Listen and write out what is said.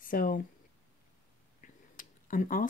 So I'm all